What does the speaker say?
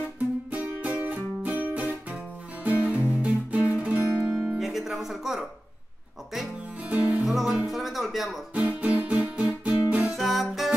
Y aquí entramos al coro, ¿ok? Solamente golpeamos. Saca.